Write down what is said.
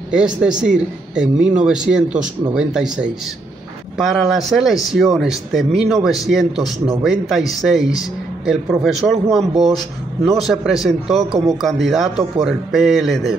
Es decir, en 1996. Para las elecciones de 1996, el profesor Juan Bosch no se presentó como candidato por el PLD.